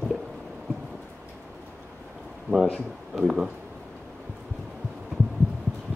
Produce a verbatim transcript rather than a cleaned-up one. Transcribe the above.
Másik, az igaz.